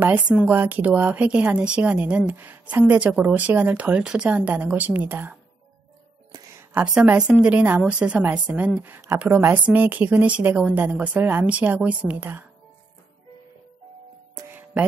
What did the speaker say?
말씀과 기도와 회개하는 시간에는 상대적으로 시간을 덜 투자한다는 것입니다. 앞서 말씀드린 아모스서 말씀은 앞으로 말씀의 기근의 시대가 온다는 것을 암시하고 있습니다.